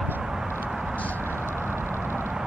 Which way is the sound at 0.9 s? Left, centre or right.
Left.